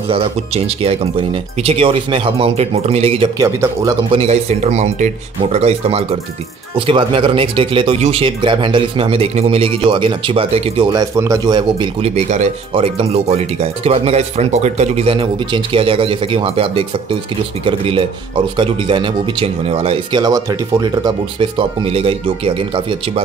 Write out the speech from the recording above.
ज़्यादा कुछ चेंज किया है कंपनी ने। पीछे की ओर इसमें hub mounted motor मिलेगी, जबकि अभी तक ओला कंपनी का centre mounted motor का इस्तेमाल करती थी। उसके बाद में अगर नेक्स्ट देख ले तो U shape grab handle इसमें हमें देखने को मिलेगी, जो अगेन अच्छी बात है क्योंकि ओला S1 का जो है वो बिल्कुल ही बेकार है और एकदम लो क्वालिटी का है। उसके बाद में guys front pocket का जो डिजाइन है वो भी चेंज किया जाएगा, जैसा कि वहाँ पे आप देख सकते हो इसकी जो स्पीकर ग्रिल है और उसका जो डिजाइन है वो भी चेंज होने वाला है। इसके अलावा 34 लीटर का बूट स्पेस तो आपको मिलेगा ही, जो कि अगेन काफी अच्छी बात।